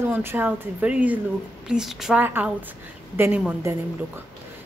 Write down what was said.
Want to try out a very easy look, please try out denim on denim look.